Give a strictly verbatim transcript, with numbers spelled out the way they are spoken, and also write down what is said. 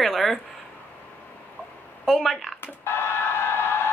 Trailer. Oh my god.